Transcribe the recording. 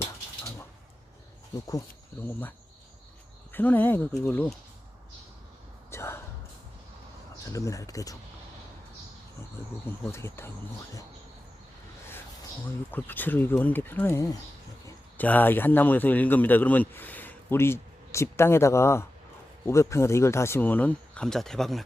아이고, 놓고 이런 것만 편하네 이걸로. 자, 잘 넣으면 이렇게 대충. 이거 먹어도 되겠다. 이거 먹어도 돼. 이 골프채로 이거 하는 게 편하네. 이렇게. 자, 이게 한 나무에서 열린 겁니다. 그러면 우리 집 땅에다가 500평에다 이걸 다 심으면은 감자 대박 날.